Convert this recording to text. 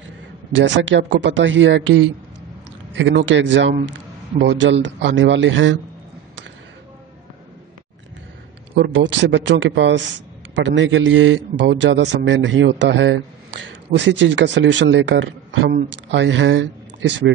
जैसा कि आपको पता ही है कि इग्नू के एग्ज़ाम बहुत जल्द आने वाले हैं और बहुत से बच्चों के पास पढ़ने के लिए बहुत ज़्यादा समय नहीं होता है। उसी चीज़ का सलूशन लेकर हम आए हैं इस वीडियो।